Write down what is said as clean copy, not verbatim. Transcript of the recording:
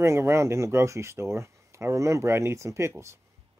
Wandering around in the grocery store, I remember I need some pickles.